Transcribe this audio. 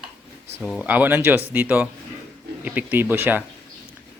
So, awa ng Diyos dito, epektibo siya.